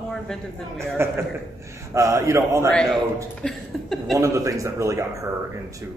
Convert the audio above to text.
More inventive than we are over here. You know, on that note, one of the things that really got her into